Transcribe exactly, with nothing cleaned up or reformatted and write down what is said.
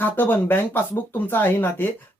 खातं पण bank passbook तुमचं आहे ना ते.